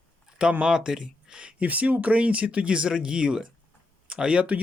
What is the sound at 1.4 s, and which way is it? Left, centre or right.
Speech, right.